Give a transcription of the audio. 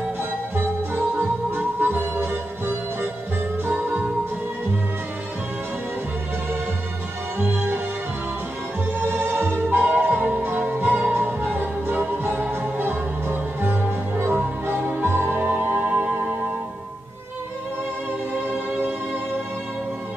(no speech)